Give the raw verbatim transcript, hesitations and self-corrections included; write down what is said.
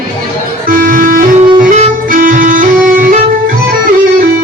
(no speech)